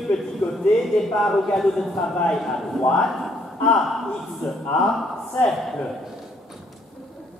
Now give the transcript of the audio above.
Petit côté, départ au galop de travail à droite, A, X, A, cercle.